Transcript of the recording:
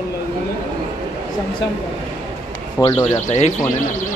Samsung fold हो जाता है, यही फ़ोन है ना।